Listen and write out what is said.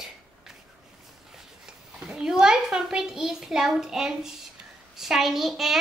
Your trumpet is loud and shiny.